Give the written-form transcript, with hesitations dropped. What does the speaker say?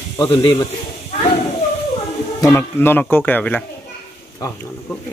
Odunde mati. Non ako ke avela? Oh, non ako ke.